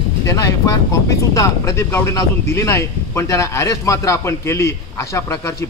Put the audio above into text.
त्यांना FIR कॉपीसुद्धा प्रदीप गावडेंना अजून दिली नाही, पण त्यांना अरेस्ट मात्र आपण केली. अशा प्रकारची.